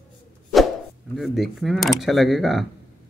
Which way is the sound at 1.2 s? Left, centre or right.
Centre.